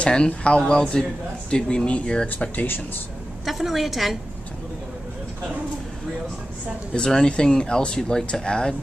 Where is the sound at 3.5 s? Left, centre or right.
Centre.